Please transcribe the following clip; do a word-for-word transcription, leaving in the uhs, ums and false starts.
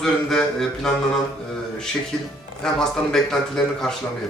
Üzerinde planlanan şekil hem hastanın beklentilerini karşılamayabilir.